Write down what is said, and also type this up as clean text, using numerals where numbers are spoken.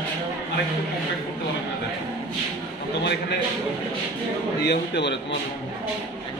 আরেকটু কম্প্যাক্ট করতে পারো কিনা দেখো। তোমার এখানে ইয়ে হতে পারে তোমার।